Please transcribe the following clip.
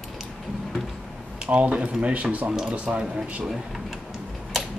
All the information is on the other side actually.